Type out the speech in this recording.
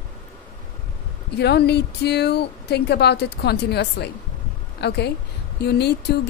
You don't need to think about it continuously. Okay, you need to